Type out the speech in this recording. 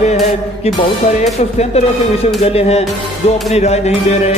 है कि बहुत सारे 177 ऐसे विश्वविद्यालय हैं जो अपनी राय नहीं दे रहे।